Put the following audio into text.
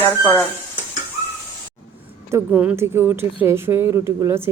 আর করার। তো ঘুম থেকে উঠে ফ্রেশ হয়ে রুটিগুলো।